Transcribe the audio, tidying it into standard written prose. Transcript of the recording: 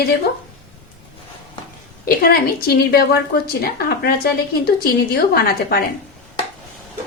দেব। এখানে আমি চিনির ব্যবহার করছি না, আপনারা চাইলে কিন্তু চিনি দিয়েও বানাতে পারেন।